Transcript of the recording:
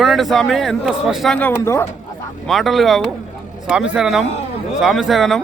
చూడండి స్వామి ఎంత స్పష్టంగా ఉందో, మాటలు కావు. స్వామి శరణం, స్వామి శరణం.